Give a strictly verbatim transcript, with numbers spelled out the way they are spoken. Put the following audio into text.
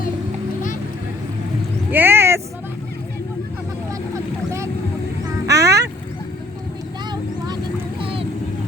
Yes! Ah?